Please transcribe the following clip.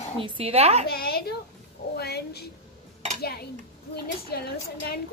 You see that? Red, orange, yeah, green is yellow, and then.